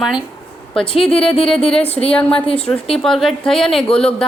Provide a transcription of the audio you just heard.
પછી ધીરે ધીરે ધીરે શ્રીઅંગમાંથી સૃષ્ટિ પ્રગટ થઈ અને ગોલોકધામ.